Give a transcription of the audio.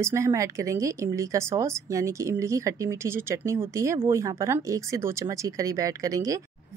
इसमें हम ऐड करेंगे इमली का सॉस, यानी कि इमली की खट्टी मीठी जो चटनी होती है वो यहाँ पर हम 1 से 2 चम्मच के करीब ऐड करेंगे।